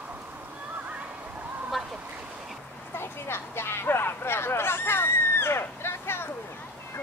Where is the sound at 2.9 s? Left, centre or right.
Left.